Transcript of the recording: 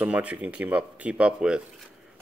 So much you can keep up with.